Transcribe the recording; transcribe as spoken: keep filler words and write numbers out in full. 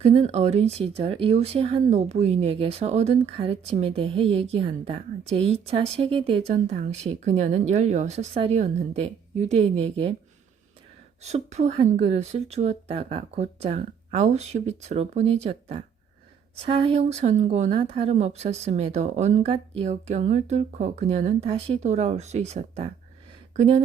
그는 어린 시절 이웃의 한 노부인에게서 얻은 가르침에 대해 얘기한다. 제이 차 세계대전 당시 그녀는 열여섯 살이었는데 유대인에게 수프 한 그릇을 주었다가 곧장 아우슈비츠로 보내졌다. 사형 선고나 다름없었음에도 온갖 역경을 뚫고 그녀는 다시 돌아올 수 있었다. 그녀는